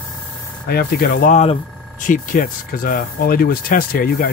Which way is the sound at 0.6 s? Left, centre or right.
Left.